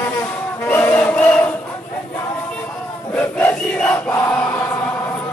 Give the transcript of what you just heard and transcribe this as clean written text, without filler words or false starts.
Ne fléchira pas.